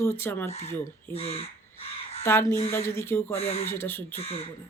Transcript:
হচ্ছে আমার প্রিয় এবং তার নিন্দা যদি কেউ করে আমি সেটা সহ্য করব না।